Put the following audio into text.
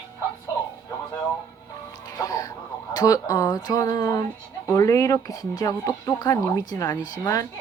저는 원래 이렇게 진지하고 똑똑한 이미지는 아니지만.